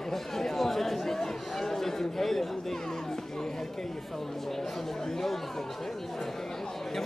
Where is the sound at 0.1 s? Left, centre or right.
Centre.